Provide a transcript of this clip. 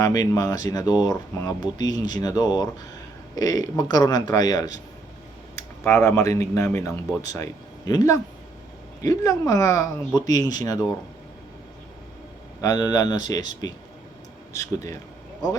Namin mga senador, mga butihing senador, eh magkaroon ng trials para marinig namin ang both side. Yun lang. Yun lang, mga butihing senador. Lalo-lalo si SP Escudero. Okay.